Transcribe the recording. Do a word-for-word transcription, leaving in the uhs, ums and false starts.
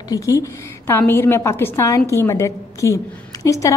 की तामीर में पाकिस्तान की मदद की। इस तरह।